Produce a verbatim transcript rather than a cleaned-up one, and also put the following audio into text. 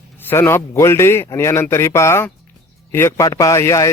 Son of Goldy. आणि यानंतर ही पहा, ही एक पाट पहा, ही आहे.